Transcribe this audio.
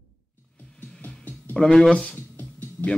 Hola amigos,